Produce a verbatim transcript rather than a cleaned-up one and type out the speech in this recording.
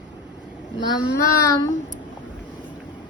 মাম্মাম।